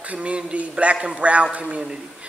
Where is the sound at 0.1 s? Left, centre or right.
Right.